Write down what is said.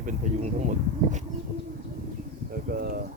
เป็นพยุงทั้งหมด แล้วก็